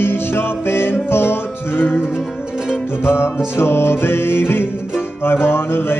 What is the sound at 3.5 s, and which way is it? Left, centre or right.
Mantra, left.